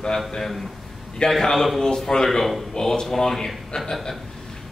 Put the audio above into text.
That, then you got to kind of look a little further, go, well, what's going on here?